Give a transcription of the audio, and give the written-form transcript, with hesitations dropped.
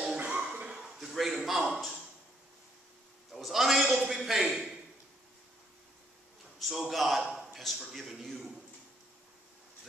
The great amount that was unable to be paid, so God has forgiven you.